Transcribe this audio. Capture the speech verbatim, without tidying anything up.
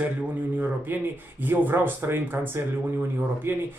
Țările Uniunii Europene, eu vreau să trăim ca în țările Uniunii Europene.